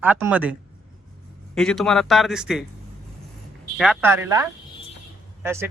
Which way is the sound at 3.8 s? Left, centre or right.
Centre.